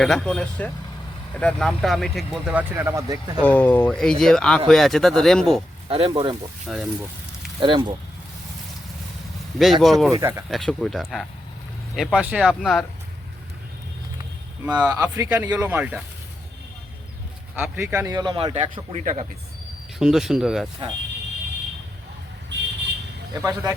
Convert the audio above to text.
এটা? নতুন এসছে, এটার নামটা আমি ঠিক বলতে পারছি না, এটা আমার দেখতে হবে। ও, এই যে আঁখ হয়ে আছে, তা তো Rambo. Rainbow, rainbow. Rainbow. Rainbow. বেশ বড় বড়। 120 টাকা। 120 টাকা। হ্যাঁ, এপাশে আপনার আফ্রিকান ইয়েলো মালটা, আফ্রিকান ইয়েলো মালটা 120 টাকা পিস। সুন্দর সুন্দর গাছ। হ্যাঁ, এপাশে।